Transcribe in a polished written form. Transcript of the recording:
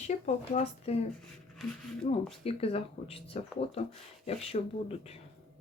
Ще покласти, ну, скільки захочеться фото, якщо будуть.